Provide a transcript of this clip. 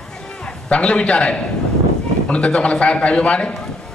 चांगले विचार आहेत, म्हणून त्याचा मला सार्थ अभिमान आहे.